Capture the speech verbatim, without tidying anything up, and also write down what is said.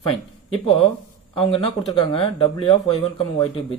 Fine. இப்போ அவங்க என்ன கொடுத்துருக்காங்க? W of y one comma y two be.